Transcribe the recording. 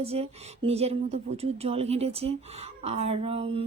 নিজের মতো প্রচুর জল ঘেঁটেছে। আর।